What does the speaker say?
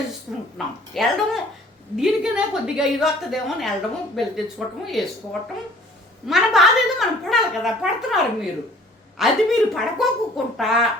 చేసుకుంటున్నాం. వెళ్ళడము దీనికైనా కొద్దిగా ఇది వస్తుందేమో అని వెళ్ళడము, బిల్ తెచ్చుకోవటము, వేసుకోవటం. మన బాధ ఏదో మనం పడాలి కదా, పడుతున్నారు మీరు. అది మీరు పడుకోకుండా.